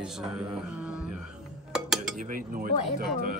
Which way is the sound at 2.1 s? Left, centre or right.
Right.